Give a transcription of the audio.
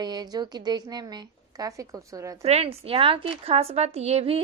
है, जो कि देखने में काफी खूबसूरत है। फ्रेंड्स, यहाँ की खास बात ये भी।